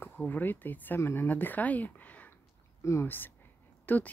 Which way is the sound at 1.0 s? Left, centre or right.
Left.